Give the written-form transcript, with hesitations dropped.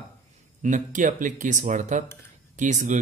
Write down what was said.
नक्की आपले केस वाढतात, केस.